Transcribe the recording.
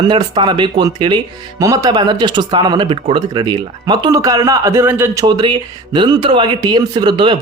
12 ಸ್ಥಾನ ಬೇಕು ಅಂತ ಹೇಳಿ ಮಮತಾ ಬ್ಯಾನರ್ಜಿ ಅಷ್ಟು ಸ್ಥಾನವನ್ನು ಬಿಟ್ಕೊಡೋದಕ್ಕೆ ರೆಡಿ ಇಲ್ಲ. ಮತ್ತೊಂದು ಕಾರಣ, ಅಧೀರ್ ರಂಜನ್ ಚೌಧರಿ ನಿರಂತರವಾಗಿ TMC ವಿರುದ್ಧವೇ.